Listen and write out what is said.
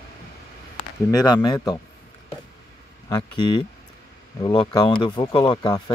Primeiramente, ó, aqui é o local onde eu vou colocar a